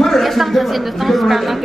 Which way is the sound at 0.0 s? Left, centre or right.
Centre.